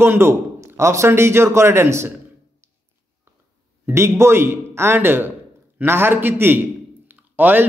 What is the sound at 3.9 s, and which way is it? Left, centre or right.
A man's voice, right.